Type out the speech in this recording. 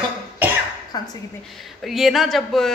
खांसी कितनी। ये ना जब।